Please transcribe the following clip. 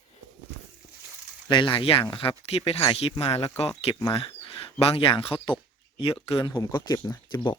หลาย ๆ อย่างอะครับ ที่ไปถ่ายคลิปมาแล้วก็เก็บมา บางอย่างเขาตกเยอะเกินผมก็เก็บนะ จะบอก